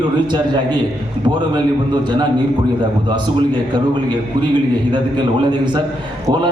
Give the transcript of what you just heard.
Recharge ಆಗಿ ಬೋರ್ಗಳಲ್ಲಿ ಬಂದು ಜನ ನೀರು ಕುಡಿಯೋದಾಗ್ಬೋದು, ಹಸುಗಳಿಗೆ, ಕರುಗಳಿಗೆ, ಕುರಿಗಳಿಗೆ, ಇದಕ್ಕೆಲ್ಲ ಒಳ್ಳೆಯದಾಗಿದೆ ಸರ್. ಕೋಲಾರ.